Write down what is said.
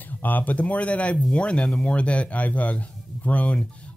But the more that I've worn them, the more that I've grown